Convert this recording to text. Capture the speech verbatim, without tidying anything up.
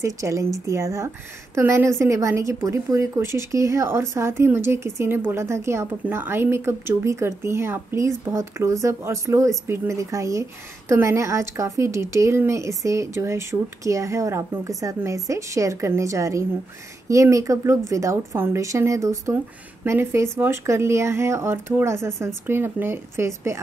से चैलेंज दिया था, तो मैंने उसे निभाने की पूरी पूरी कोशिश की है। और साथ ही मुझे किसी ने बोला था कि आप अपना आई मेकअप जो भी करती हैं आप प्लीज़ बहुत क्लोज़अप और स्लो स्पीड में दिखाइए, तो मैंने आज काफ़ी डिटेल में इसे जो है शूट किया है और आप लोगों के साथ मैं इसे शेयर करने जा रही हूँ। ये makeup look without foundation है दोस्तों। मैंने फेस वॉश कर लिया है और थोड़ा सा सनस्क्रीन अपने फेस पे।